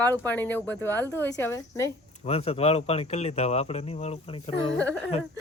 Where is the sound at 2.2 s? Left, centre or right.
Left.